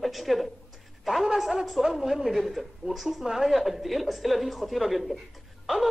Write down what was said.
كده. تعالى بقى أسألك سؤال مهم جدا وتشوف معايا قد إيه الأسئلة دي خطيرة جدا. أنا.